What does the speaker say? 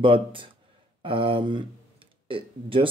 But just